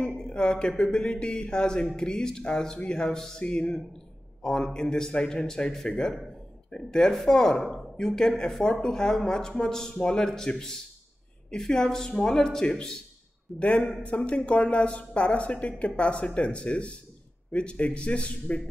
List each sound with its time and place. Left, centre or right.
0.2 s speech: centre
13.6 s speech: left